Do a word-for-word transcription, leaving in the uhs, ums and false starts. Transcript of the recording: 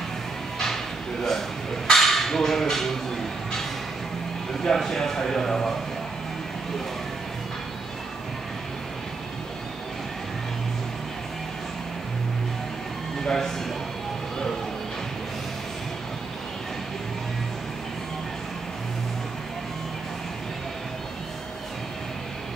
对不对？对。如果那个不是，可是这样线要拆掉才有办法调。对啊。应该是啊。没有。